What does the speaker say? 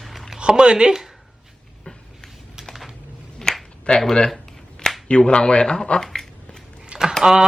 ขอหมื่นนี้ แตกไปเลย ฮิวพลังแวนเอ้าเอ้า